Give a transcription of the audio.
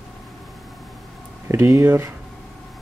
Rear.